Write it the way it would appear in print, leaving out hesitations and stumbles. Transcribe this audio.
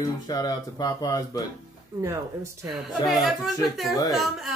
Shout out to Popeyes, but No, it was terrible. Okay, Shout out to everyone put their Chick-fil-A. thumb.